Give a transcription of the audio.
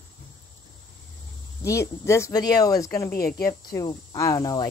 This video is going to be a gift to, I don't know, like